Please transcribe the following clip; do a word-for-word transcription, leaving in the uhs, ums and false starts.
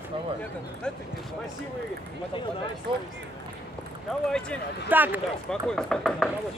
Спасибо, Игорь. Михаил, давайте. Давайте. Так. Спокойно, спокойно.